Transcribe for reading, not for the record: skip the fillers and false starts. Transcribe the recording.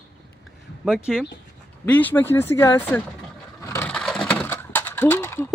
Bakayım. Bir iş makinesi gelsin.